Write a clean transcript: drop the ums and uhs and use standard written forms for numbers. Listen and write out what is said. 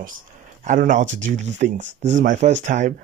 I don't know how to do these things. This is my first time.